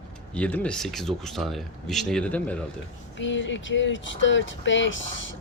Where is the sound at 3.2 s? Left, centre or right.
Left.